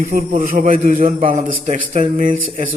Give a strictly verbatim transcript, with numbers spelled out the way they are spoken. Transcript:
মিরপুর পৌরসভায় দুইজন, Bangladesh textile mills.